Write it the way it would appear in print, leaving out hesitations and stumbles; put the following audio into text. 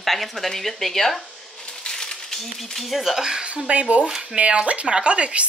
Farine, ça m'a donné 8 bagels. Puis c'est ça. Ils sont bien beaux. Mais on dirait qu'il manque encore de cuisson.